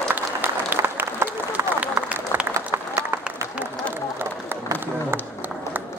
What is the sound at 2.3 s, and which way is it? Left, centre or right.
Applause, right.